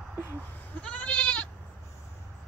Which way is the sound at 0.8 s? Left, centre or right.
Centre.